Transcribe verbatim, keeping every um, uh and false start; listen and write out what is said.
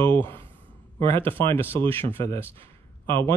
So we're gonna have to find a solution for this. Uh, one